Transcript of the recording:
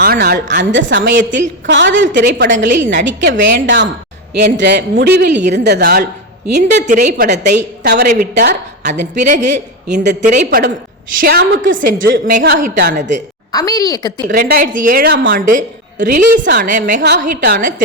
ஆனால் அந்த சமயத்தில் காதல் திரைப்படங்களில் நடிக்க வேண்டாம் என்ற முடிவில் இருந்ததால் இந்த திரைப்படத்தை தவறவிட்டார். அதன் பிறகு இந்த திரைப்படம் ஷியாமுக்கு சென்று மெகா ஹிட் ஆனது. அமீர் இயக்கத்தில் 2007ஆம் ஆண்டு ரிலீஸ் ஆன மெகா ஹிட் ஆன.